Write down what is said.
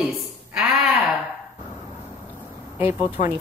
Ah! April 21st.